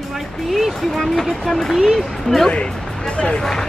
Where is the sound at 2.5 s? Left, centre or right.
Left.